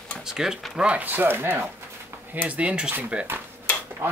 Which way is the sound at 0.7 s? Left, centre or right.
Right.